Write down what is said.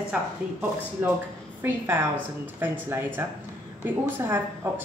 Set up the Oxylog 3000 ventilator. We also have